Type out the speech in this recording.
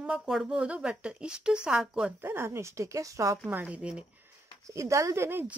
ಕೊಡ್ಬೋದು, ಬಟ್ ಇಷ್ಟು ಸಾಕು ಅಂತ ನಾನು ಇಷ್ಟಕ್ಕೆ ಸ್ಟಾಪ್ ಮಾಡಿದ್ದೀನಿ. ಇದಲ್ದೇ.